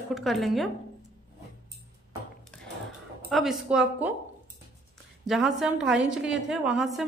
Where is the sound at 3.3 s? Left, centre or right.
Centre.